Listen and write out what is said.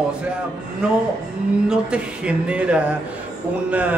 O sea, no te genera una